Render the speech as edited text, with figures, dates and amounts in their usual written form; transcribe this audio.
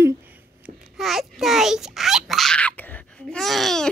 Hi guys, I'm back.